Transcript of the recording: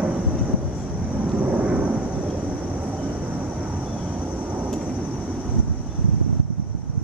(no speech)